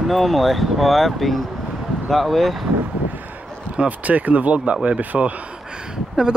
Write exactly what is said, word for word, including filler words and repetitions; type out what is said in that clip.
Normally, well, I have been that way, and I've taken the vlog that way before. Never